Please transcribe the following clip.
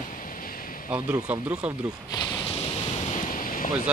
А вдруг, а вдруг, а вдруг. Ось.